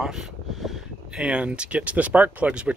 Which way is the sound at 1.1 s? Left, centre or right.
Centre.